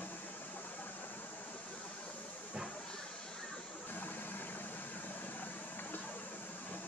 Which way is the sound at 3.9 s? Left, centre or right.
Left.